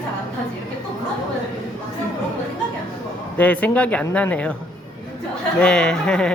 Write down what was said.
잘 안 타지? 이렇게 또 물어보면 막상 물어보면 생각이 안 나죠. 네, 생각이 안 나네요. 네.